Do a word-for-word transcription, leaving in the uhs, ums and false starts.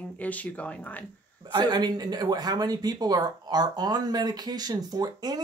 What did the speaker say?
Issue going on. So, I, I mean, how many people are, are on medication for any